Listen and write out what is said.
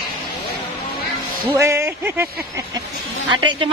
Bu. Adik cuma.